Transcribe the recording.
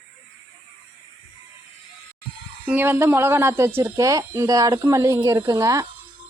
இங்கே வந்து மிளகா நாற்று வச்சுருக்கு. இந்த அடுக்கு மல்லி இங்கே இருக்குங்க.